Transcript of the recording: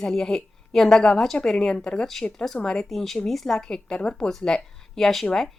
झाली आहे. यंदा गव्हाच्या पेरणी अंतर्गत क्षेत्र सुमारे 320 लाख हेक्टरवर पोहोचलंय. याशिवाय.